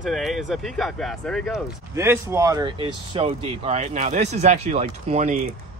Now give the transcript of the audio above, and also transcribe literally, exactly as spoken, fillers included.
Today is a peacock bass. There he goes. This water is so deep. All right, now this is actually like twenty.